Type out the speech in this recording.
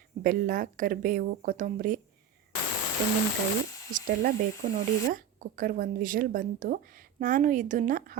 ಬೆಲ್ಲ, ಕರಿಬೇವು, ಕೊತ್ತಂಬರಿ, ತೆಂಗಿನಕಾಯಿ ಇಷ್ಟೆಲ್ಲ ಬೇಕು. ನೋಡಿ, ಈಗ ಕುಕ್ಕರ್ ಒಂದು ವಿಷಲ್ ಬಂತು. ನಾನು ಇದನ್ನು.